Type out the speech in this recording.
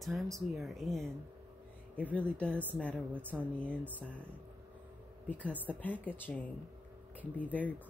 Times we are in, it really does matter what's on the inside, because the packaging can be very